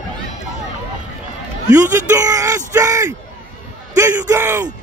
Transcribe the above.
Use the door, SJ! There you go!